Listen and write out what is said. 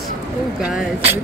Oh guys, look.